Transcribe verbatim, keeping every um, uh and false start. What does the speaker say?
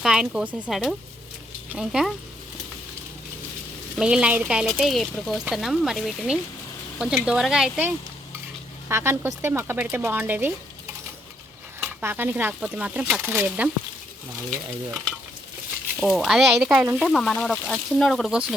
కాయను కోసేసాడు. ఇంకా మిగిలిన ఐదు కాయలు అయితే ఇప్పుడు కోస్తున్నాం. మరి వీటిని కొంచెం దూరగా అయితే పాకానికి వస్తే మొక్క పెడితే బాగుండేది. పాకానికి రాకపోతే మాత్రం పచ్చడి చేద్దాం. నాలుగు ఐదు. ఓ అదే ఐదు కాయలు ఉంటే మా మనవడు ఒక- చిన్నోడు ఒకటి కోసిండు.